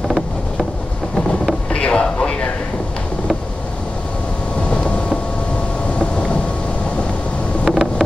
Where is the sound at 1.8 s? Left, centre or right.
Left.